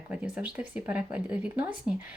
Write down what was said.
Завжди всі переклади відносні.